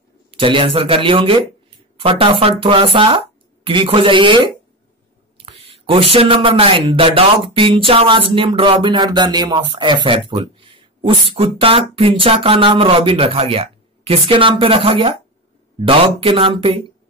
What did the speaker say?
चलिए आंसर कर लिए होंगे, फटाफट थोड़ा सा क्विक हो जाइए। Question number 9, the dog Pincha was named Robin at the name of a faithful. उस कुत्ता पिंचा का नाम रॉबिन रखा गया, किसके नाम पे रखा गया? डॉग के नाम पे।